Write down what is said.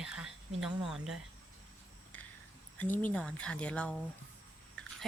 คะมีน้องหนอนด้วย อันนี้มีหนอนค่ะ เดี๋ยวเรา